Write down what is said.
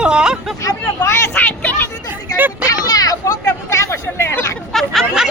আমি তো ভয়ে সাইড কেটে দিতেছি, বউটা বুঝে আকর্ষণ।